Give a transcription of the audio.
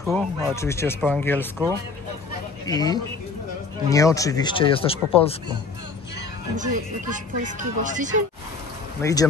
Oczywiście jest po angielsku i nie oczywiście jest też po polsku. Może jakiś polski właściciel? No idziemy.